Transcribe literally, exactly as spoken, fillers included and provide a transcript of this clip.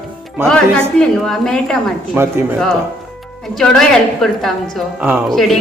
माती हय जातली न्हू, मेळटा माती. माती मेळटा. हय. आनी चेडोय हेल्प करता आमचो. आं, ओके. शेडींग.